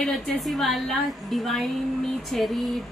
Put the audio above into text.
ఇది వచ్చేసి వాళ్ళ డివైన్ మీ చెరీ.